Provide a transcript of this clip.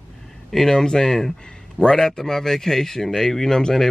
You know what I'm saying? Right after my vacation, they, you know what I'm saying? They